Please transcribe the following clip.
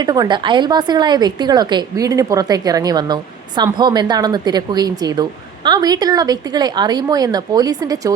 കേട്ടുകൊണ്ട് അയൽവാസികളായ വ്യക്തികളൊക്കെ വീടിന് പുറത്തേക്ക് ഇറങ്ങി വന്നു. സംഭവം എന്താണെന്ന് തിരക്കുകയും ചെയ്തു. ആ വീട്ടിലുള്ള വ്യക്തികളെ അറിയുമോ എന്ന് പോലീസിന്റെ